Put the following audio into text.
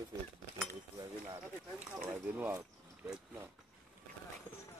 Frente, de longe não vai ver nada. Só vai ver no alto, de perto não.